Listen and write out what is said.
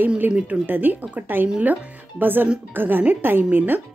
Limit ఉంటుంది. ఒక టైంలో బజర్ నొక్కగానే టైం ఇన్.